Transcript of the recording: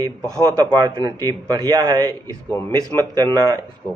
बहुत अपॉर्चुनिटी बढ़िया है, इसको मिस मत करना, इसको।